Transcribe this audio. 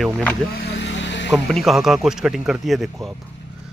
होंगे मुझे। कंपनी कहाँ कहाँ कॉस्ट कटिंग करती है देखो आप।